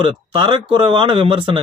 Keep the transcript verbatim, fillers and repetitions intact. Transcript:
ஒரு தரக்குறைவான விமர்சனம்.